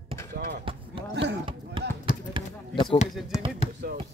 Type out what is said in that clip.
Dako.